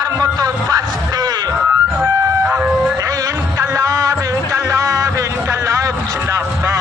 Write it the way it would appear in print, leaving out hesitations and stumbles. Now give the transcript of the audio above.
মতো বাঁচতে। এই ইনকালাব, ইনকালাব, ইনকালাব জিন্দাবাদ।